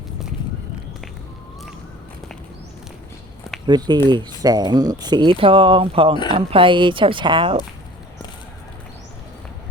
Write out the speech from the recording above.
ดูสิแสงสีทองผ่องอำไพเช้าเช้า